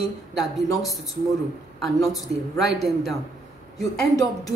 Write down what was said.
That belongs to tomorrow and not today. Write them down. You end up doing.